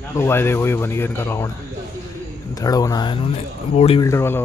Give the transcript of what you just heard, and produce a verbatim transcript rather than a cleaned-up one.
तो भाई देखो ये बन गया इनका रावण, धड़ बनाया इन्होंने, बॉडी बिल्डर वाला।